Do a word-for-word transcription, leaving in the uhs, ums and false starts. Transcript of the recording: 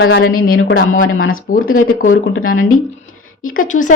కలగాలని నేను కూడా అమ్మవారిని మనస్ఫూర్తిగా అయితే కోరుకుంటున్నానండి. ఇక చూసారు.